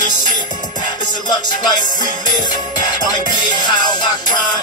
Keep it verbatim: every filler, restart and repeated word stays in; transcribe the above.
This shit. It's a luxury life we live. I'ma get how I grind.